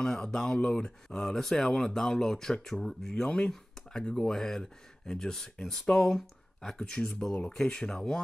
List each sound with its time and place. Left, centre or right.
0.0 s speech: centre
3.3 s speech: centre
7.9 s speech: centre